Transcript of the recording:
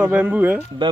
Bamboo, hè?